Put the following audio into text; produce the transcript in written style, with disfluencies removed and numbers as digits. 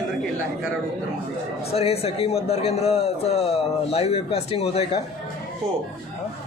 केलं आहे कराड उत्तरमध्ये. सर, हे सखी मतदार केंद्राचं लाईव्ह वेबकास्टिंग होत आहे का? हो.